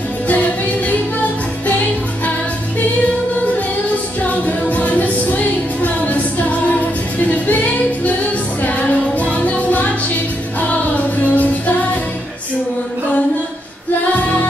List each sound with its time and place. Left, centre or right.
0.3 s music: left
4.2 s music: left
9.2 s music: left
11.2 s music: left
14.1 s music: left